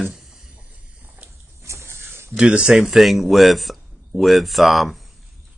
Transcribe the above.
Do the same thing with